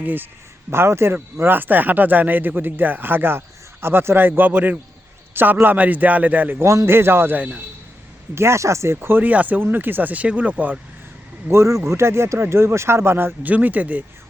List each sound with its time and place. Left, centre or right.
0.0 s speech: right
0.7 s speech: right
7.3 s speech: right
8.4 s speech: right
11.4 s speech: right